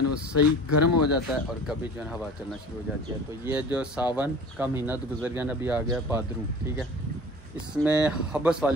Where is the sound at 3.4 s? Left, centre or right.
Centre.